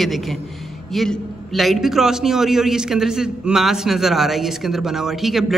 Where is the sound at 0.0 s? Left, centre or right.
Centre.